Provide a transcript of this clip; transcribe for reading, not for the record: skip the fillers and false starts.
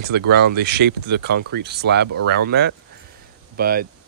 To the ground, they shaped the concrete slab around that, but